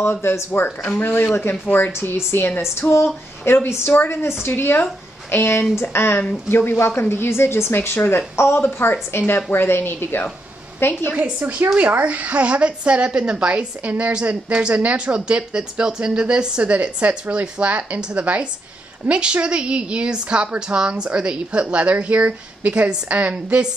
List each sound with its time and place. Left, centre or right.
0.0 s a woman's voice: left
0.7 s speech: left
1.0 s speech: left
1.5 s speech: left
1.9 s speech: left
3.4 s a woman's voice: left
11.1 s a woman's voice: right